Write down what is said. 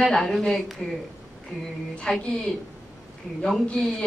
나름의 자기 연기의.